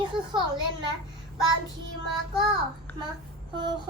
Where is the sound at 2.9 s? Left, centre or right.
Centre.